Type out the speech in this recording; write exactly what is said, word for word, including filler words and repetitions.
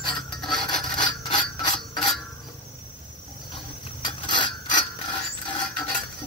(no speech)